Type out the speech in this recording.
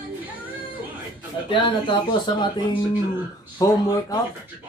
At yan, natapos ang ating home workout.